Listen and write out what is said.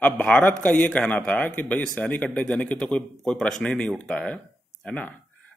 अब भारत का ये कहना था कि भाई सैनिक अड्डे देने की तो कोई प्रश्न ही नहीं उठता है, है ना।